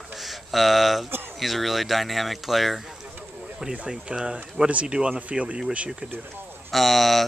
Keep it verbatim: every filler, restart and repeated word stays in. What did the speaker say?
Uh, he's a really dynamic player. What do you think? Uh, what does he do on the field that you wish you could do? Uh,